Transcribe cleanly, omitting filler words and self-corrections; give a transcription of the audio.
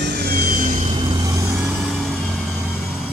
(no speech)